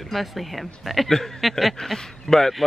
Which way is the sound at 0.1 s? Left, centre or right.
Centre.